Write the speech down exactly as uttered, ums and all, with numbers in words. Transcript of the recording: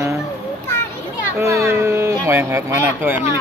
Eh, mau yang lewat mana tuh? Yang ini.